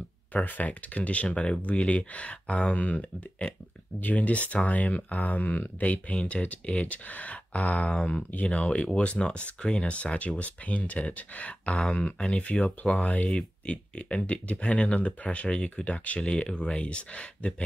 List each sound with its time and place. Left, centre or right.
0.3 s speech: left
7.8 s speech: centre
9.6 s speech: centre
9.8 s speech: left
11.7 s speech: centre